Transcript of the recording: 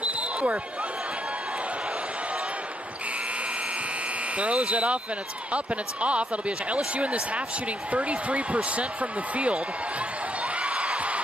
Throws it up and it's up and it's off. That'll be LSU in this half shooting 33% from the field.